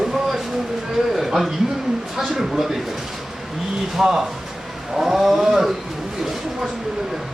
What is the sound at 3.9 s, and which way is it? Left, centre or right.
Speech, centre.